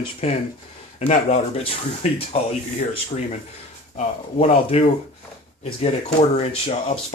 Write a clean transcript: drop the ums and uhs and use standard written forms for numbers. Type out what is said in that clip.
Inch pin, and that router bit's really dull. You can hear it screaming. What I'll do is get a 1/4 inch up.